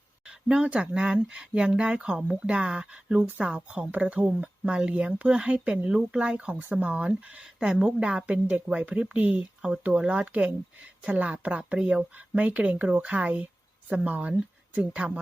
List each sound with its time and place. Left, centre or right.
0.3 s a woman's voice: centre